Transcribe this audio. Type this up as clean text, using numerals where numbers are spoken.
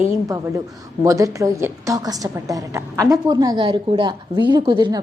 రేయింబవళ్ళు మొదట్లో ఎంతో కష్టపడ్డారట. అన్నపూర్ణ గారు కూడా వీలు కుదిరిన.